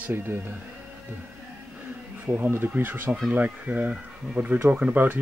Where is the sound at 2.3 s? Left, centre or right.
Right.